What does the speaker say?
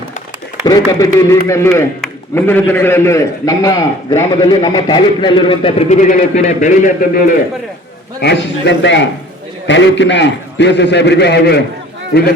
Pro kabaddi ಲೀಗ್ನಲ್ಲಿ ಮುಂದಿನ ದಿನಗಳಲ್ಲಿ ನಮ್ಮ ಗ್ರಾಮದಲ್ಲಿ, ನಮ್ಮ ತಾಲೂಕಿನಲ್ಲಿರುವಂತಹ ಪ್ರತಿಭೆಗಳು ಕೂಡ ಬೆಳೀಲಿ ಅಂತಂದೇಳಿ ಆಶಿಸಿದಂತ ತಾಲೂಕಿನ PSS ಸಾಹೇಬರಿಗೂ ಹಾಗೂ ಉಳಿದ.